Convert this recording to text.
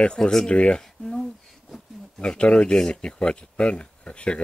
Их уже две. Ну, на второй денег не хватит, правильно? Как все говорят.